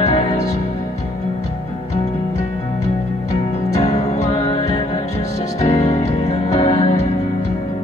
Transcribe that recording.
I'll do whatever just to stay alive.